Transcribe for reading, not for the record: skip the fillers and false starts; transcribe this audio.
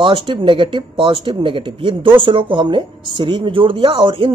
Positive negative positive negative, इन दो सेलों को हमने सीरीज में जोड़ दिया और इन